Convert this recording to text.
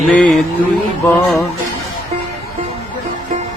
নে তুই বল।